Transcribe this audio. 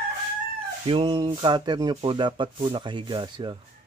Yung cutter nyo po dapat po nakahiga siya.